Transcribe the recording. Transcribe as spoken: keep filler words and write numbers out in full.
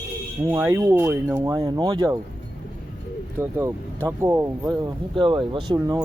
હું આવ્યો હોય ને હું અહીંયા ન જાઉં તો તો ધક્કો, શું કહેવાય, વસૂલ ન.